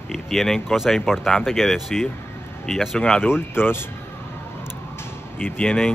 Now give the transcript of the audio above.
Y tienen cosas importantes que decir y ya son adultos y tienen.